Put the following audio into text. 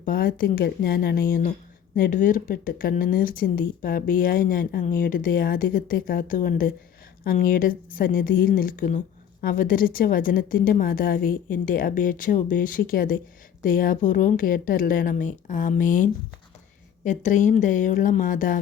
തൃപ്പാദത്തിങ്കൽ ഞാൻ അണയുന്നു. നെടുവീർപ്പിട്ട് കണ്ണുനീർ ചിന്തി പാപിയായ ഞാൻ അങ്ങയുടെ ദയാധിക്യത്തെ കാത്തുകൊണ്ട് അങ്ങയുടെ സന്നിധിയിൽ നിൽക്കുന്നു. അവതരിച്ച വചനത്തിന്റെ മാതാവേ, എന്റെ അപേക്ഷ ഉപേക്ഷിക്കാതെ ദയാപൂർവം കേട്ടരുളണമേ. ആമേൻ. എത്രയും ദയയുള്ള മാതാവേ.